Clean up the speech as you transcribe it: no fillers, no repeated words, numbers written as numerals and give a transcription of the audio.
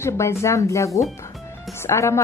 Бальзам для губ с ароматом.